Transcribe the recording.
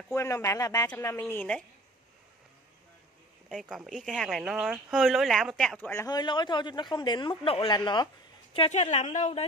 Cu em đang bán là 350.000 đấy. Đây còn một ít cái hàng này nó hơi lỗi lá một tẹo, gọi là hơi lỗi thôi chứ nó không đến mức độ là nó cho chết lắm đâu. Đây.